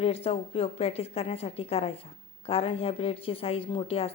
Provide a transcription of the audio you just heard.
ब्रेडचा उपयोग पॅटीस करण्यासाठी करायचा, कारण ह्या ब्रेडची साईज मोठी असते.